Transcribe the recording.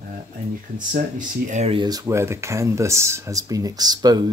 And you can certainly see areas where the canvas has been exposed.